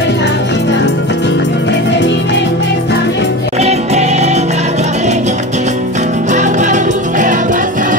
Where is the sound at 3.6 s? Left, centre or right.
Right.